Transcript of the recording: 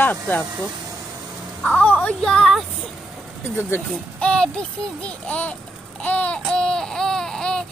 आता है आपको? Oh yes. इधर देखो। A B C D A A A A A.